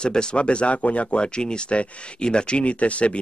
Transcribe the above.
Sebe sva bezakonja koja činiste i načinite sebi.